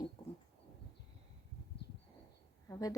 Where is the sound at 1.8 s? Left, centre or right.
Left.